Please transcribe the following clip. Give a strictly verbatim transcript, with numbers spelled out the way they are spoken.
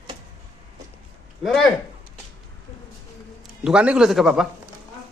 ले रे। दुकान नहीं खुले थे क्या पापा?